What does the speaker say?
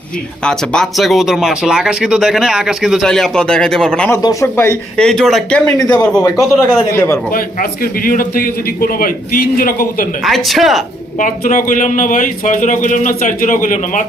আচ্ছা, বাচ্চা কবুতর মাশাআল্লাহ। আকাশ কিন্তু দেখে নাই, আকাশ কিন্তু চাইলে আপনারা দেখাইতে পারবেন। আমার দর্শক ভাই এই জোড়া কেমনি নিতে পারবো ভাই, কত টাকা দিয়ে নিতে পারবো? ভাই আজকের ভিডিওটার থেকে যদি কোনো ভাই 3 জোড়া কবুতর নেয়, আচ্ছা, 5 জোড়া কইলাম না ভাই, 6 জোড়া কইলাম না, 4 জোড়া কইলাম না,